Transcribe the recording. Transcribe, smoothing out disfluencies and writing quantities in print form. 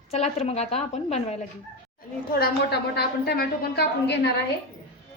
चला तर मग आता आपण बनवायला घेऊ. आणि थोडा मोठा मोठा आपण टोमॅटो पण कापून घेणार आहे.